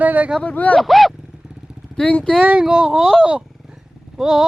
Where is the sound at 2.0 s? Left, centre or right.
Left.